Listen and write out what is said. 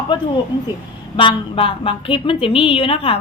บ่ถูกจั่งซี้บางคลิปมันจะมีอยู่นะคะ